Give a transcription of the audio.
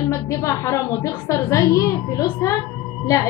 ما تجيبها حرام وتخسر زيي فلوسها، لا.